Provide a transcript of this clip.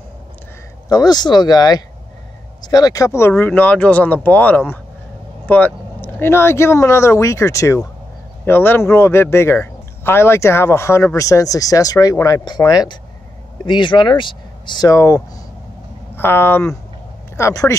Now this little guy, it's got a couple of root nodules on the bottom, but I give him another week or two. Let him grow a bit bigger. I like to have 100% success rate when I plant these runners, so I'm pretty